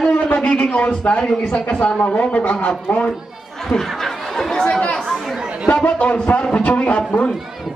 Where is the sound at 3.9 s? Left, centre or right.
Centre.